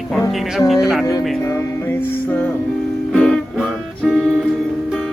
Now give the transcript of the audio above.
ของจริงนะครับที่ตลาดยูเมะ ทำให้เศร้า เพราะความจริง